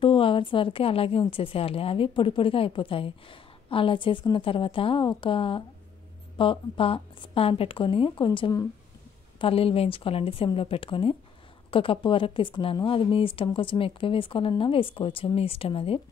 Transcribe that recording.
2 hours వరకు అలాగే ఉంచేసేయాలి. అవి పొడి పొడిగా అయిపోతాయి. అలా చేసుకున్న తర్వాత ఒక పాన్ పెట్టుకొని కొంచెం పల్లీలు వేయించుకోవాలండి. సిమ్లో పెట్టుకొని ఒక కప్పు వరకు తీసుకున్నాను. అది మీ ఇష్టం, కొంచెం ఎక్కువ వేసుకోవాలన్నా వేసుకోవచ్చు, మీ ఇష్టం అది.